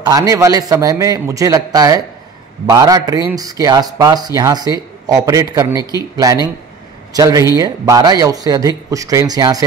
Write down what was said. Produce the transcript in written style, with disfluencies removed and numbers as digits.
आने वाले समय में मुझे लगता है 12 ट्रेन्स के आसपास यहाँ से ऑपरेट करने की प्लानिंग चल रही है। 12 या उससे अधिक कुछ ट्रेन्स यहाँ से।